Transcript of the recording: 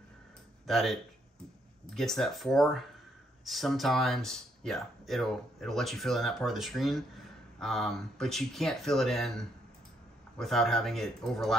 that it gets that far. Sometimes, yeah, it'll let you fill in that part of the screen, but you can't fill it in without having it overlap.